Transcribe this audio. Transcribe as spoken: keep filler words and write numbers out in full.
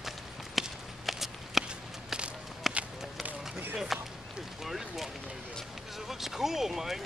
Why are you walking like that? Because it looks cool, Mike.